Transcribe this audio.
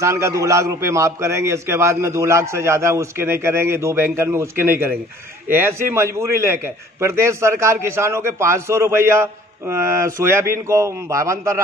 किसान का 2 लाख रुपए माफ करेंगे, इसके बाद में 2 लाख से ज़्यादा उसके नहीं करेंगे, 2 बैंकन में उसके नहीं करेंगे। ऐसी मजबूरी लेकर प्रदेश सरकार किसानों के 500 रुपया सोयाबीन को भावांतर।